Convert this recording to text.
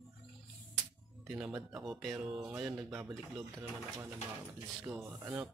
Tinamad ako pero ngayon nagbabalik loob na naman ako ng mga let's go. Ano?